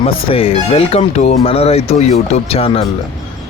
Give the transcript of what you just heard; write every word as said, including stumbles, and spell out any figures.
నమస్తే, welcome to మన రైతు యూట్యూబ్ ఛానల్.